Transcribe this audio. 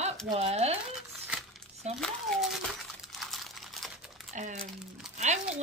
Was some bulbs. I will